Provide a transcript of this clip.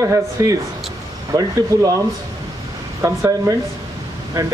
Has seized multiple arms consignments and